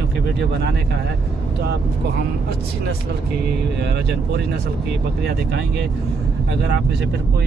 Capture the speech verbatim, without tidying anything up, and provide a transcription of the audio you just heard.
की वीडियो बनाने का है, तो आपको हम अच्छी नस्ल की, राजनपुरी नस्ल की बकरियां दिखाएंगे। अगर आप में से फिर कोई।